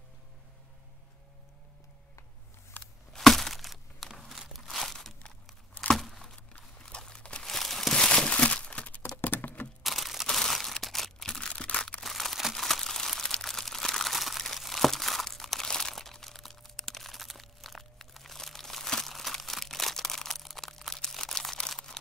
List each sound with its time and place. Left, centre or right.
2.8 s a sound: left
3.1 s a sound: centre
4.6 s crumpling: centre
6.9 s crumpling: centre
7.4 s crumpling: centre; by 9.0 s left
9.1 s typing: left
9.8 s a sound: centre
11.6 s crushing: left
12.0 s crumpling: centre
21.5 s camera: centre